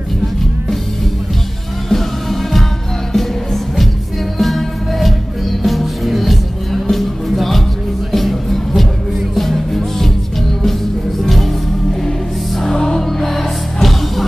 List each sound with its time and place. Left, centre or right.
1.9 s music: centre
12.7 s music: left
13.2 s music: centre